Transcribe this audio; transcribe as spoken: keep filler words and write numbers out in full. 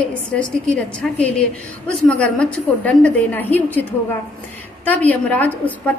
इस सृष्टि की रक्षा के लिए उस मगरमच्छ को दंड देना ही उचित होगा। तब यमराज उस।